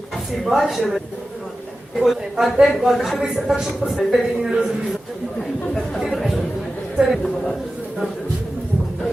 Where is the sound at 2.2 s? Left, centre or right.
Centre.